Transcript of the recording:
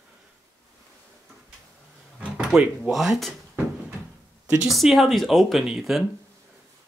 Wait, what? Did you see how these open, Ethan?